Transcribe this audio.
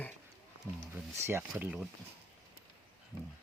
เพิ่นเสียกเพิ่นหลุด